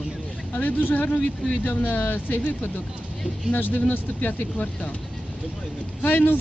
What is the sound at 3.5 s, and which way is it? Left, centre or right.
Speech, left.